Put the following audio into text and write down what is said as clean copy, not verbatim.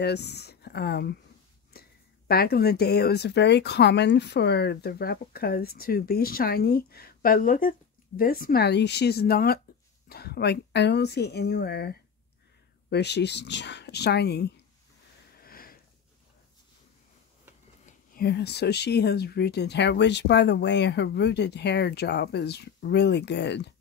This, back in the day, it was very common for the replicas to be shiny, but look at this Mattie. She's not, like, I don't see anywhere where she's shiny. Here, so she has rooted hair, which, by the way, her rooted hair job is really good.